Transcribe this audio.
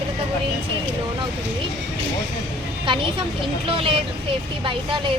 భద్రత గురించి లోనవుతుంది. కనీసం ఇంట్లో లేదు సేఫ్టీ, బయట లేదు.